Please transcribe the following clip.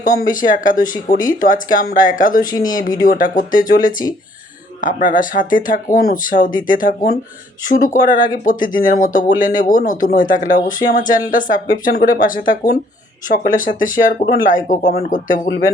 কম বেশি একাদশী করি। তো আজকে আমরা একাদশী নিয়ে ভিডিওটা করতে চলেছি। আপনারা সাথে থাকুন, উৎসাহ দিতে থাকুন। শুরু করার আগে প্রতিদিনের মতো বলে নেব, নতুন হয়ে থাকলে অবশ্যই আমার চ্যানেলটা সাবস্ক্রিপশন করে পাশে থাকুন, সকলের সাথে শেয়ার করুন, লাইক ও কমেন্ট করতে ভুলবেন।